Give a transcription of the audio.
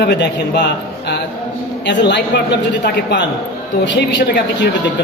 দেখেন বা as a life partner যদি তাকে পান, তো সেই বিষয়টাকে আপনি কিভাবে দেখবেন?